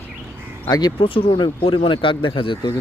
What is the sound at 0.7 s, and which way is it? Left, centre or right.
Speech, left.